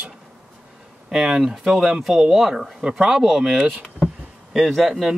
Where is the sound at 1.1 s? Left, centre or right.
Centre.